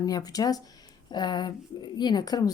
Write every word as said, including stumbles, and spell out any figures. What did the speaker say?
Yapacağız. Ee, yine kırmızı.